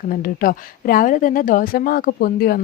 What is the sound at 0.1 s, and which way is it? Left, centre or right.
A woman's voice, left.